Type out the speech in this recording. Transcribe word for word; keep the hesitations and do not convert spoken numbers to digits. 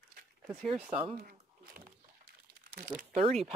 'Cause here's some. There's a thirty